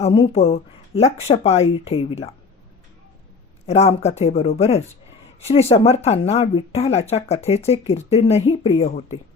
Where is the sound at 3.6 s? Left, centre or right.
Left.